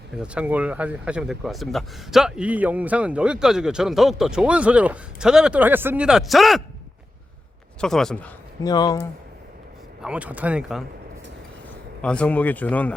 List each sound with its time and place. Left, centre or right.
0.2 s speech: centre
7.8 s speech: centre
8.6 s speech: centre
10.0 s speech: centre
12.0 s speech: centre